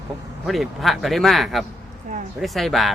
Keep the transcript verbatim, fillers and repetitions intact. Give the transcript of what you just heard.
ผมพอดีพระก็ได้มาครับ ค่ะ ก็ได้ใส่บาตร